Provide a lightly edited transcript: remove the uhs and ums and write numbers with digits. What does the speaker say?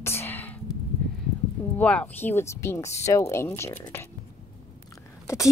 Wow, he was being so injured. The